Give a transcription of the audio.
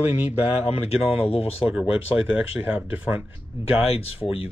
Really neat bat. I'm going to get on the Louisville Slugger website. They actually have different guides for you.